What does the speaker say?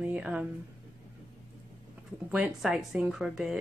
We went sightseeing for a bit.